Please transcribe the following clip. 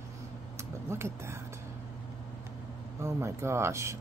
But look at that. Oh my gosh.